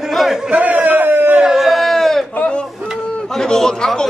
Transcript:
하고. 그리고 다.